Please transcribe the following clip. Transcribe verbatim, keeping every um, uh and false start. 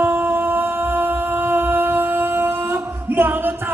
มาแล้วจ้า.